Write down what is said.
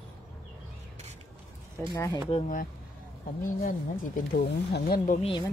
เพิ่นว่าให้เบิ่งว่า ถ้ามีเงินมันสิเป็นถุง ถ้าเงินบ่มีมัน